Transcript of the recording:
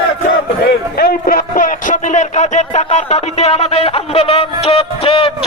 এই প্রাপ্য 100 দিনের কাজের টাকার দাবিতে আমাদের আন্দোলন চলছে।